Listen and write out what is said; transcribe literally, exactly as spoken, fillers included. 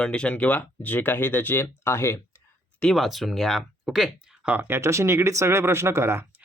Condition किंवा जे काही त्याचे आहे ती वाचून घ्या. ओके, हां, याच्याशी निगडीत सगळे प्रश्न करा.